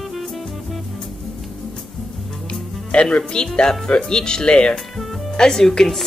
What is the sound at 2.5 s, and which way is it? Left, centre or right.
Music, left.